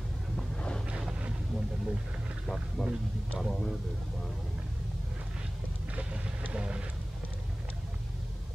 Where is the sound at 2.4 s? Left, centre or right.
Centre.